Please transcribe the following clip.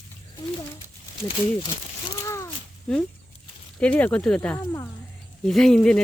என்ன தெரியுது? ம், தெரியுதா? கொத்து கொத்தா? இதுதான் இந்தியன்.